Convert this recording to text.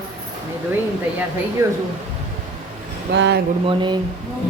મેં ધોઈને તૈયાર થઈ ગયો છું. Bye, good morning.